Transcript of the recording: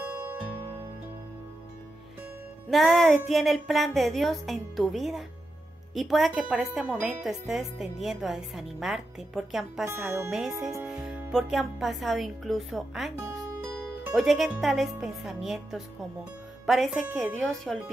Nada detiene el plan de Dios en tu vida. Y pueda que para este momento estés tendiendo a desanimarte porque han pasado meses, porque han pasado incluso años. O lleguen tales pensamientos como: parece que Dios se olvidó.